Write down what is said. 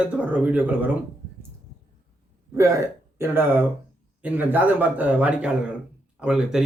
வர்ற வீடியோக்கள் வரும். என்னோட ஜாதகம் பார்த்த வாடிக்கையாளர்கள் அவர்களுக்கு தெரியும்.